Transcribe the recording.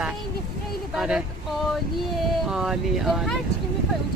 خیلی خیلی برات عالیه. عالی، عالی. هر چی که می‌خوای.